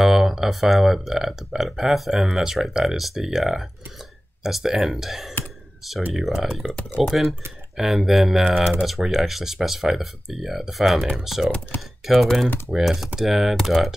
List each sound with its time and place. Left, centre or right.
0.0 s speech: centre
11.7 s speech: left
12.1 s speech: centre